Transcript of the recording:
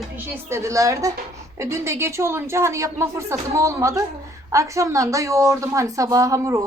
Pişi istedilerdi. Dün de geç olunca hani yapma fırsatım olmadı. Akşamdan da yoğurdum hani sabah hamur.